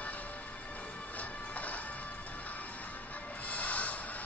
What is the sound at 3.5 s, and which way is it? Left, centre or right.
Music, left.